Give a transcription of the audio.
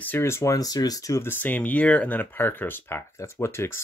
Series 1, Series 2 of the same year, and then a Parkhurst pack. That's what to expect.